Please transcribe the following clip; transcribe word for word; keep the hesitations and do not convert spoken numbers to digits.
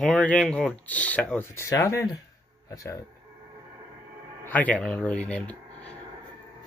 Horror game called, was it Shattered? That's it. I can't remember what he named it.